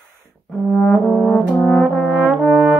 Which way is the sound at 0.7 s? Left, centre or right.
Centre.